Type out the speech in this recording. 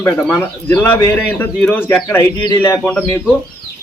మన జిల్లా వేరే అయిన ఈ రోజుకి ఎక్కడ ఐటీడీఏ లేకుండా మీకు.